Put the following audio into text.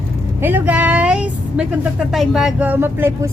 Hello guys! May conductor tayong bago. Umapply po.